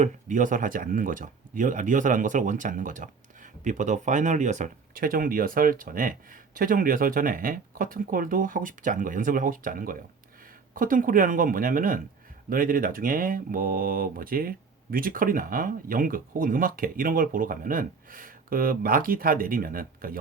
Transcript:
리허설 하지 않는 거죠. 리허설하는 것을 원치 않는 거죠. Before the final rehearsal, 최종 리허설 전에 커튼콜도 하고 싶지 않은 거예요. 연습을 하고 싶지 않은 거예요. 커튼콜이라는 건 뭐냐면은 너네들이 나중에 뭐 뭐지, 뮤지컬이나 연극 혹은 음악회 이런 걸 보러 가면은 그 막이 다 내리면은 그러니까.